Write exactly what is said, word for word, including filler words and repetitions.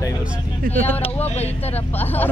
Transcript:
Diversity. ಅವ್ರ ಅವ್ವ ಬೈತಾರಪ್ಪ.